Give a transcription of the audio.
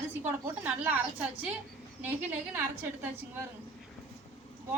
அரிசி கூட போட்டு நல்லா அரைச்சாச்சு. நெகு நெகுன்னு அரைச்சி எடுத்தாச்சுங்க பாருங்க.